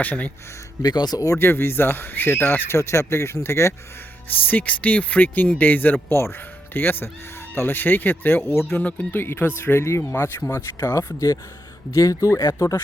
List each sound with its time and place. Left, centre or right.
0.0 s speech: left
0.8 s speech: left
1.4 s speech: left
4.3 s speech: left
8.8 s speech: left
9.2 s speech: left
10.9 s speech: left